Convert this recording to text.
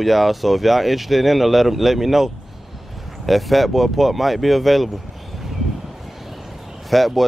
Y'all. So if y'all interested in it, let me know. That Fatboy part might be available. Fatboy.